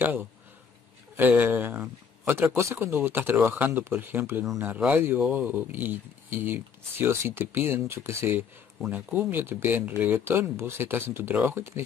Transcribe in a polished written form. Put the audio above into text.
Eh, Otra cosa es cuando vos estás trabajando, por ejemplo, en una radio y sí o sí te piden, yo qué sé, una cumbia, te piden reggaetón, vos estás en tu trabajo y tenés